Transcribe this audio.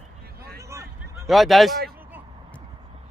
You right, Des?